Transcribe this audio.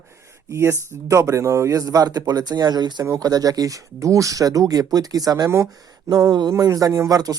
I jest dobry, no jest warty polecenia, jeżeli chcemy układać jakieś dłuższe, długie płytki samemu, no moim zdaniem warto.